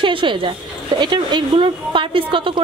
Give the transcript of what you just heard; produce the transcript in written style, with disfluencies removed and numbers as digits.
শেষ হয়ে যায়। তো এইগুলোর পার পিস কত করে?